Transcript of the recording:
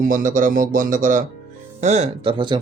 বন্ধ করা, মুখ বন্ধ করা, হ্যাঁ, তারপর হচ্ছে।